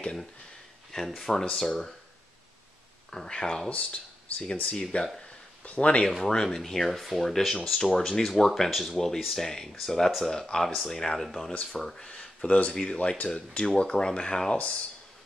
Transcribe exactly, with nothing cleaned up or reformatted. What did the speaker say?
And, and furnace are, are housed. So you can see you've got plenty of room in here for additional storage, and these workbenches will be staying. So that's a, obviously an added bonus for, for those of you that like to do work around the house.